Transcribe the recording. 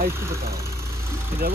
इसको बताओ।